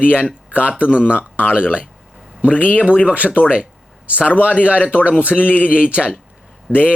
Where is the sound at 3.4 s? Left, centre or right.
Right.